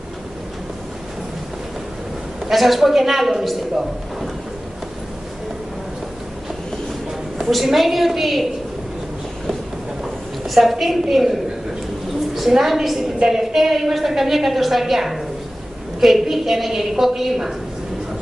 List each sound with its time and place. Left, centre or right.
2.5 s a woman's voice: centre
7.3 s a woman's voice: centre
10.0 s a woman's voice: centre